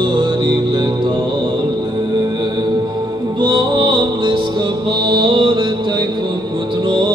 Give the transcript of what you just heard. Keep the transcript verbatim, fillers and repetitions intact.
Tale. Doamne, scăpare Te-ai făcut.